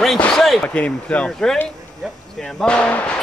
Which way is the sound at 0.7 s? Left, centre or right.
Centre.